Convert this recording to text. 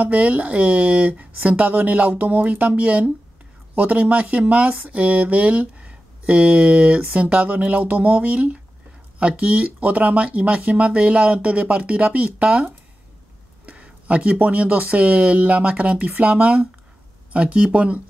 De él sentado en el automóvil también. Otra imagen más de él sentado en el automóvil. Aquí otra imagen más de él antes de partir a pista. Aquí poniéndose la máscara antiflama. Aquí